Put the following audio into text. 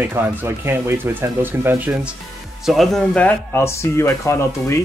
Con, so I can't wait to attend those conventions. So other than that, I'll see you at ConAlt Delete.